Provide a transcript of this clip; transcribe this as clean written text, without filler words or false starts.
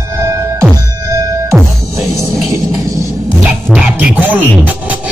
Bass kick. Dakdakikol.